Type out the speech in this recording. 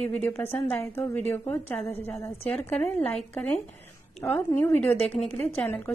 Video पसंद आए तो वीडियो को ज़्यादा से ज़्यादा शेयर करें, लाइक करें और न्यू वीडियो देखने के लिए चैनल को।